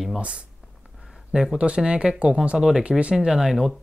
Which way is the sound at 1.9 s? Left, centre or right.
Right.